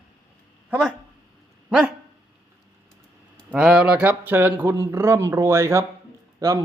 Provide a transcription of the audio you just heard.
เข้ามา มา เอาละครับ เชิญคุณร่ำรวยครับร่ำ